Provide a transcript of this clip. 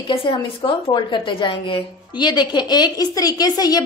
तरीके से हम इसको फोल्ड करते जाएंगे। ये देखें, एक इस तरीके से ये।